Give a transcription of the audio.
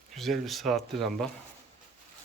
Güzel bir saatli lamba.